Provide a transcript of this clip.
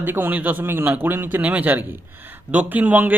দিকে 19.9, 20-র নিচে নেমেছে আর কি। দক্ষিণবঙ্গে।